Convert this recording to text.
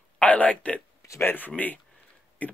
I liked it. It's better for me. It